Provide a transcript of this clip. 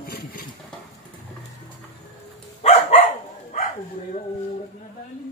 Ubre ba urat na dali.